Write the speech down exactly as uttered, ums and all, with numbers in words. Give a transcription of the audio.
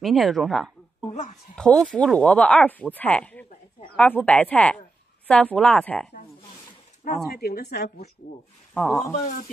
明天就种上。辣菜。头伏萝卜，二伏菜，二伏白菜，三伏辣菜。辣菜顶着三伏锄，萝卜。